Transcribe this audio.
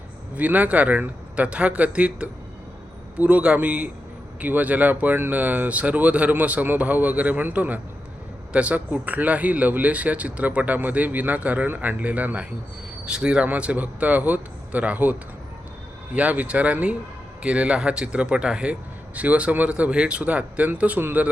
विनाकारण तथाकथित पुरोगामी किंवा ज्याला आपण सर्वधर्म समभाव वगैरे म्हणतो ना, त्याचा कुठलाही लवलेश या चित्रपटामध्ये विनाकारण आणलेला नाही. श्रीरामाचे भक्त आहोत तर आहोत या विचारांनी केलेला हा चित्रपट आहे. शिवसमर्थ भेटसुद्धा अत्यंत सुंदर.